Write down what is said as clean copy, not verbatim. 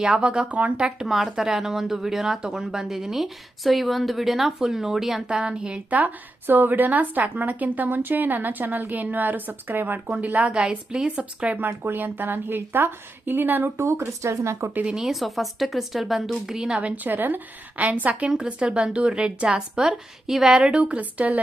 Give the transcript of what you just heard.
ಯಾವಾಗ ಕಾಂಟ್ಯಾಕ್ಟ್ ಮಾಡ್ತಾರೆ ಅನ್ನೋ ಒಂದು ವಿಡಿಯೋನ ತಗೊಂಡ್ ಬಂದಿದ್ದೀನಿ. ಸೊ ಈ ಒಂದು ವಿಡಿಯೋನ ಫುಲ್ ನೋಡಿ ಅಂತ ನಾನು ಹೇಳ್ತಾ, ಸೊ ವಿಡಿಯೋನ ಸ್ಟಾರ್ಟ್ ಮಾಡೋಕ್ಕಿಂತ ಮುಂಚೆ ನನ್ನ ಚಾನಲ್ಗೆ ಇನ್ನೂ ಯಾರು ಸಬ್ಸ್ಕ್ರೈಬ್ ಮಾಡ್ಕೊಂಡಿಲ್ಲ guys, please subscribe ಮಾಡ್ಕೊಳ್ಳಿ ಅಂತ ನಾನು ಹೇಳ್ತಾ, ಇಲ್ಲಿ ನಾನು ಟೂ ಕ್ರಿಸ್ಟಲ್ಸ್ನ ಕೊಟ್ಟಿದ್ದೀನಿ. So first crystal ಬಂದು ಗ್ರೀನ್ ಅವೆಂಚರನ್ and second crystal ಬಂದು ರೆಡ್ ಜಾಸ್ಪರ್. ಇವೆರಡು ಕ್ರಿಸ್ಟಲ್.